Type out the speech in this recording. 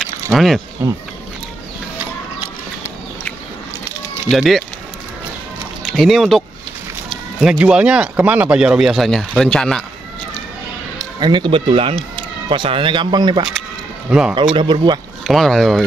Manis. Jadi ini untuk ngejualnya kemana Pak Jaro biasanya? Rencana? Ini kebetulan pasarannya gampang nih Pak. Nah. Kalau udah berbuah. Kemana Pak Jaro?